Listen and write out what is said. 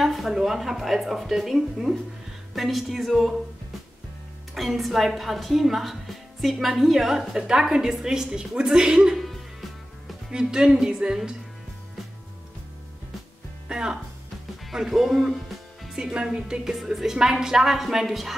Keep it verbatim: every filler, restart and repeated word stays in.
Verloren habe als auf der linken. Wenn ich die so in zwei Partien mache, sieht man hier, da könnt ihr es richtig gut sehen, wie dünn die sind. Ja, und oben sieht man, wie dick es ist. Ich meine, klar, ich meine, durch